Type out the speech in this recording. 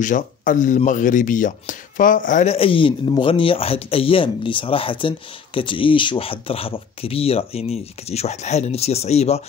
المغربية. فعلى أي المغنية هاد الأيام اللي صراحة كتعيش واحد الرهبة كبيرة، يعني كتعيش واحد الحالة نفسية صعيبة.